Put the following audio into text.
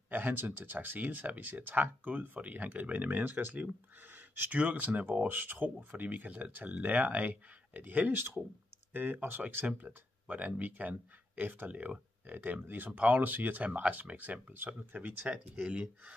Af hensyn til taksigelse, at vi siger tak Gud, fordi han griber ind i menneskers liv. Styrkelsen af vores tro, fordi vi kan tage lære af de helliges tro. Og så eksemplet, hvordan vi kan efterleve dem. Ligesom Paulus siger, tag mig som eksempel. Sådan kan vi tage de hellige.